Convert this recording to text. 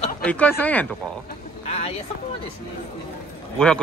1回1000円とか？ああ、いや、そこまでしないですね。 500。